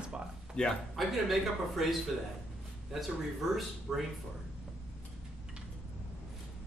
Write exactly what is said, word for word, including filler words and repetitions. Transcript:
Spot. Yeah. I'm gonna make up a phrase for that. That's a reverse brain fart.